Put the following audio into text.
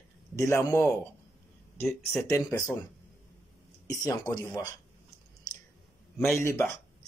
De la mort de certaines personnes ici en Côte d'Ivoire. Maïleba.